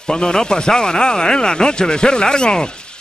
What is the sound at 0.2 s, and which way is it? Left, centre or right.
Speech, centre.